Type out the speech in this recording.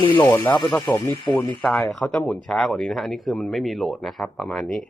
มี load แล้วไปผสมมีปูนมีทรายเขาจะหมุนช้ากว่านี้นะฮะอันนี้คือมันไม่มี load นะครับ ประมาณนี้